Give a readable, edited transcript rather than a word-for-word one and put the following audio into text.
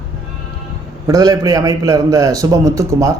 விடுதலை புலி அமைப்பில் இருந்த சுப முத்துக்குமார்.